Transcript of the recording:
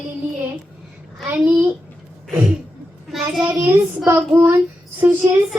आहे आणि माझ्या रील्स बघून सुशील.